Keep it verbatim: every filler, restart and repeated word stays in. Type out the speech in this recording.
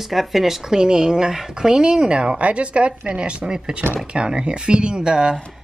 Just got finished cleaning. Cleaning? No, I just got finished. Let me put you on the counter here. Feeding the